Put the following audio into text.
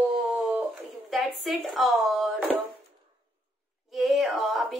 That's it. और ये अभी।